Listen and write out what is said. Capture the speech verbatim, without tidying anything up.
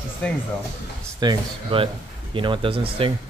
It stings though. Stings, but you know what doesn't sting?